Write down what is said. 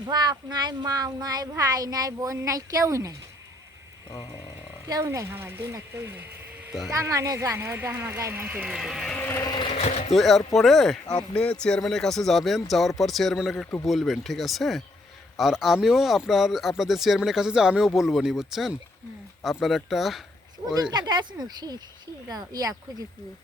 বাপ নাই, মাও নাই, ভাই নাই, বোন নাই, কেউ নাই। কেউ নাই আমার দিন, কেউ নেই। তাই। তা মানে জানে ওটা আমার গায়ে মানুষের বুঝে না। তো এরপরে আপনি চেয়ারম্যানের কাছে যাবেন, যাওয়ার পর চেয়ারম্যানকে একটু বলবেন, ঠিক আছে? আর আমিও আপনাদের চেয়ারম্যানের কাছে যে আমিও বলবো নি, বুঝছেন? আপনার একটা ওই ওদিনকে গেছ ইয়া খুঁজি।